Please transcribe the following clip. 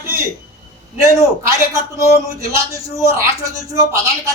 నేను కార్యకర్తను, నువ్వు జిల్లా అధ్యక్షుడు, రాష్ట్ర అధ్యక్షుడు, పదానికి.